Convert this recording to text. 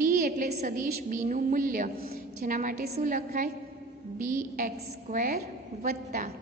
બી એટલે સદિશ બીનું મૂલ્ય, જેના માટે શું લખાય? બી એક્સ સ્ક્વેર વત્તા.